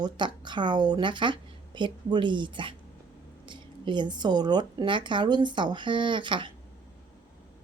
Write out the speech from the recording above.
ตะเครานะคะ เพชรบุรีจ้ะ เหรียญโสรสนะคะ รุ่นเสาห้าค่ะ